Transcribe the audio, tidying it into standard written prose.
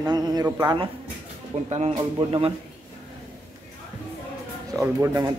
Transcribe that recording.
Ng eroplano. Punta ng Aalborg naman. Sa Aalborg naman.